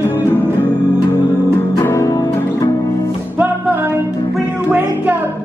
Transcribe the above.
One morning when you wake up.